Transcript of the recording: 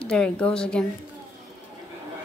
There it goes again.